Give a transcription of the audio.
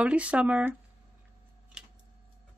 Lovely summer.